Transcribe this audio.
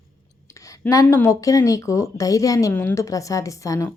నన్ను మొక్కిన నీకు ధైర్యాన్ని ముందు ప్రసాదిస్తాను.